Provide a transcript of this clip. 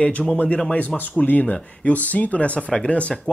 De uma maneira mais masculina. Eu sinto nessa fragrância.